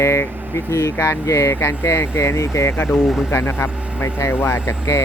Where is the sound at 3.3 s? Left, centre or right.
Left.